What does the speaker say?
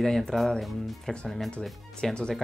Y entrada de un fraccionamiento de cientos de